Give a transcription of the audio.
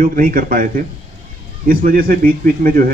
नहीं कर पाए थे। इस वजह से बीच बीच में जो है।